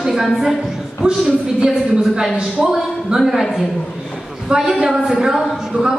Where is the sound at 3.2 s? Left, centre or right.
Centre.